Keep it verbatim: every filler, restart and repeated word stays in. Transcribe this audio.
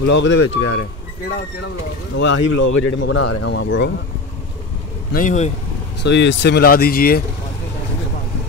Vlog दे विच कह रहे। केड़ा केड़ा व्लॉग? वो आही व्लॉग जेह्ड़े मैं बना रहा हूँ ब्रो। नहीं होए सो ये इससे मिला दीजिए।